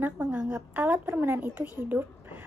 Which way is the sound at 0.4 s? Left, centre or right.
Right.